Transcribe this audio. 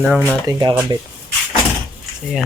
Na lang natin kakabit. So, yan.